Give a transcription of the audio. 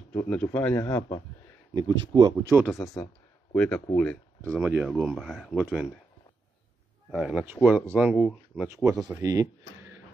Nachofanya hapa ni kuchukua, kuchota sasa, kuweka kule, mtazamaji wa Gomba. Haya, ngoja tuende. Haya, nachukua zangu, nachukua sasa hii.